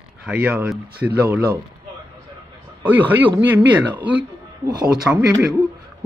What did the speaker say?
还要吃肉肉。哎呦，还有面面了，哎，我好长面面，。